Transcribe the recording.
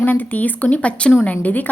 తగినంత తీసుకుని పచ్చి నూనె అండి ఇది.